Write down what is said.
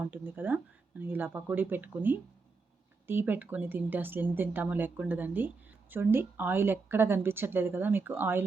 ఉంటుంది కదా. మనం ఇలా పకోడీ పెట్టుకుని టీ పెట్టుకొని తింటే అసలు ఎన్ని తింటామో లెక్కుండదండి. చూడండి, ఆయిల్ ఎక్కడ కనిపించట్లేదు కదా మీకు. ఆయిల్.